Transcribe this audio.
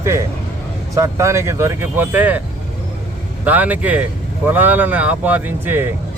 చట్టానికి దొరికిపోతే దానికి కులాలను ఆపాదించి.